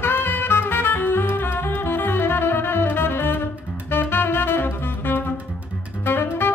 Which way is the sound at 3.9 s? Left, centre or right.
Left.